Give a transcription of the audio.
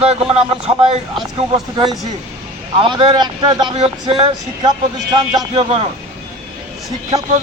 আমরা সবাই আজকে উপস্থিত হয়েছি। আমাদের একটা দাবি হচ্ছে শিক্ষা প্রতিষ্ঠান জাতীয়করণ। শিক্ষা।